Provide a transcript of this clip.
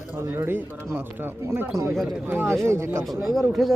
Already মাছটা অনেকক্ষণ এই যে কাতল। এবার উঠে।